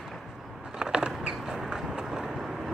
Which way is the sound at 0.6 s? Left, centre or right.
Centre.